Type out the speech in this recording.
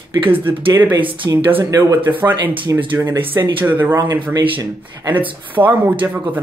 because the database team doesn't know what the front end team is doing and they send each other the wrong information. And it's far more difficult than